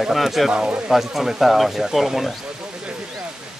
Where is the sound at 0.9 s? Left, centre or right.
Centre.